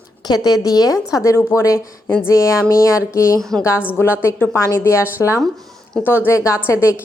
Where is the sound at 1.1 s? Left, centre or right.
Left.